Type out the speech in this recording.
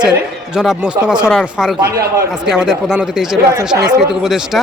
জনাব মোস্তফা সরোয়ার ফারুকী আজকে আমাদের প্রধান অতিথি হিসেবে আছেন, সাংস্কৃতিক উপদেষ্টা।